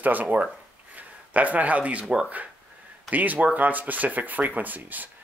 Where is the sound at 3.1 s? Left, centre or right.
Right.